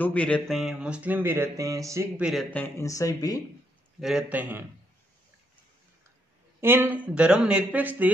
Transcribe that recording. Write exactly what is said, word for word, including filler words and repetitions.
भी रहते हैं, मुस्लिम भी रहते हैं, सिख भी रहते हैं, ईसाई भी रहते हैं। इन धर्मनिरपेक्ष।